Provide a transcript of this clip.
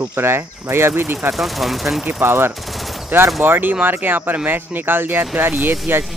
छुप रहा है भाई, अभी दिखाता हूँ थॉमसन की पावर। तो यार बॉडी मार के यहाँ पर मैच निकाल दिया। तो यार ये थी आज।